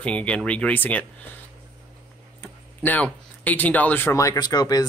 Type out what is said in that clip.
Again, regreasing it. Now, $18 for a microscope is